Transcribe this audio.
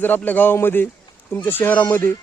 जर आपल्या गावामध्ये, तुमच्या शहरामध्ये.